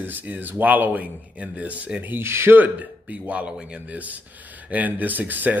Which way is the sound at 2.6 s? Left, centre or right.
Right.